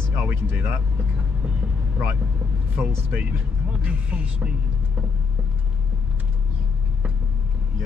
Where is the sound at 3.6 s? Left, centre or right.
Right.